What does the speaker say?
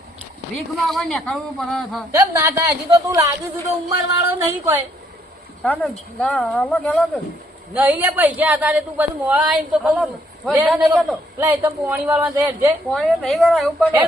ભીખ માંગવા નીકળવું પડે છે. કેમ ના થાય? હજી તો તું લાગુ છું તો ઉંમર વાળો નહીં કોઈ. તને ના, અલગ અલગ. નહીં લે પૈસા અત્યારે, તું બધું મોડા આવીને તો કહું છું. લે, પૈસા નહીં લેતો. લે, તો પોણી વાળવા છે, હેડ જે. કોઈ નહીં વળાય એવું પણ.